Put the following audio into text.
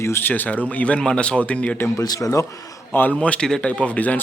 Use చేశారు. Even మన south India టెంపుల్స్లలో almost ఇదే type of designs.